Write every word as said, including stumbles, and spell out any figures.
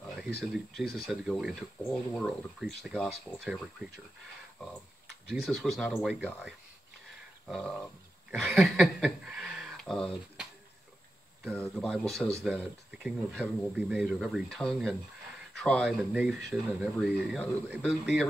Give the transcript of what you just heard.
Uh, he said, Jesus said to go into all the world and preach the gospel to every creature. Um, Jesus was not a white guy. Um, uh, the, the Bible says that the kingdom of heaven will be made of every tongue and tribe and nation and every, you know, it'll be every.